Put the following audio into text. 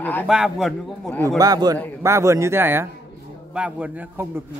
Có ba vườn, có một vườn. Ba vườn như thế này á? Ba vườn không được.